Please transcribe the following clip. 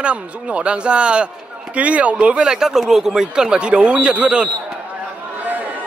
Năm Dũng Nhỏ đang ra ký hiệu đối với lại các đồng đội của mình cần phải thi đấu nhiệt huyết hơn.